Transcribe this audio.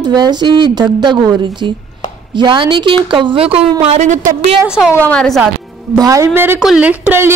वैसी ही धक धक हो रही थी, यानी कि कौवे को भी मारेंगे तब भी ऐसा होगा हमारे साथ। भाई मेरे को लिटरली।